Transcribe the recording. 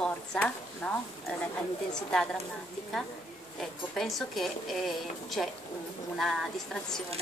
Forza, no? L'intensità drammatica. Ecco, penso che c'è una distrazione.